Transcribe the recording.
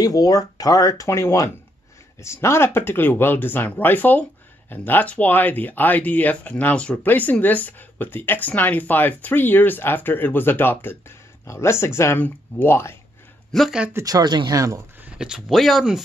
Tavor TAR-21. It's not a particularly well-designed rifle, and that's why the IDF announced replacing this with the X95 3 years after it was adopted. Now let's examine why. Look at the charging handle. It's way out in